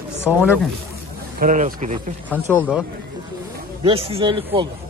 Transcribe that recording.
Ассалому алейкум. Королевский дейт. Канча болду? 550 болду.